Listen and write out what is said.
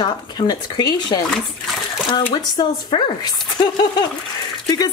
Shop Kemnitz Creations, which sells first? Because